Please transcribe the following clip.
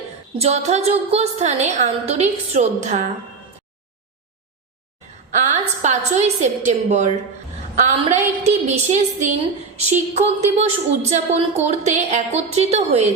যথাযোগ্য স্থানে আন্তরিক শ্রদ্ধা। আজ 5ই সেপ্টেম্বর আমরা একটি বিশেষ দিন শিক্ষক দিবস উদযাপন করতে একত্রিত হয়েছি।